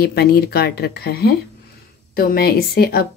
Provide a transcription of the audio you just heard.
ये पनीर काट रखा है, तो मैं इसे अब